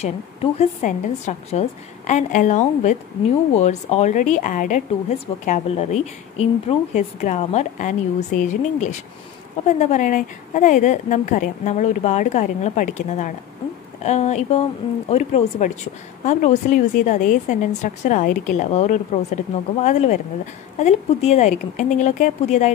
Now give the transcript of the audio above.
To his sentence structures and along with new words already added to his vocabulary improve his grammar and usage in English. അപ്പോൾ എന്താ പറയണേ, അതായത് നമുക്കറിയാം നമ്മൾ ഒരുപാട് കാര്യങ്ങൾ പഠിക്കുന്നതാണ്. ഇപ്പോൾ ഒരു പ്രോസ് പഠിച്ചു, ആ പ്രോസിൽ യൂസ് ചെയ്ത അതേ സെൻറ്റൻസ് സ്ട്രക്ചർ ആയിരിക്കില്ല വേറൊരു പ്രോസ് എടുത്ത് നോക്കുമ്പോൾ അതിൽ വരുന്നത്. അതിൽ പുതിയതായിരിക്കും, എന്തെങ്കിലുമൊക്കെ പുതിയതായിട്ട്.